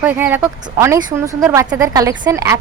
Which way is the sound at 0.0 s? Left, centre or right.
Centre.